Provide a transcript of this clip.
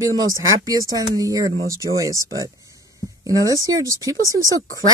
Be the most happiest time of the year, the most joyous, but, you know, this year, just people seem so